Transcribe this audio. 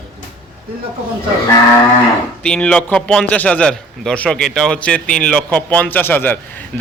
3,50,000। 3,50,000। দর্শক, এটা হচ্ছে 3,50,000।